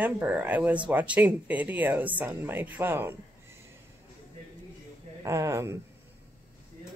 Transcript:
Remember, I was watching videos on my phone.